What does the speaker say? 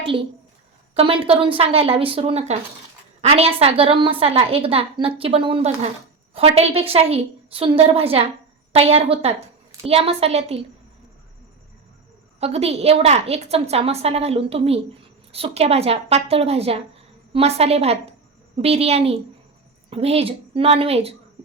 वाटली कमेंट करून सांगायला विसरू नका. आणि असा गरम मसाला एकदा नक्की बनवून बघा. हॉटेलपेक्षाही सुंदर भाज्या तयार होतात. या मसाल्यातील अगदी एवढा एक चमचा मसाला घालून तुम्ही सुक्या भाज्या, पातळ भाज्या, मसाले भात, बिर्याणी, veg, non veg.